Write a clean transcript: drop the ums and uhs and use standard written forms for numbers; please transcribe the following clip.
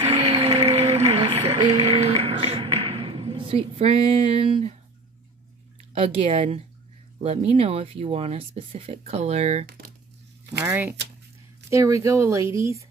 You, Melissa H. Sweet friend. Again, let me know if you want a specific color. All right. There we go, ladies.